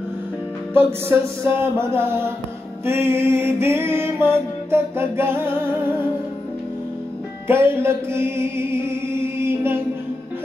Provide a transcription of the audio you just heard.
Pagsasama na di magtatagal, kay laki ng